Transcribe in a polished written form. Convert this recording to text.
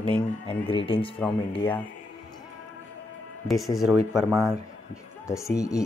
Morning and greetings from India. This is Rohit Parmar, the CEO.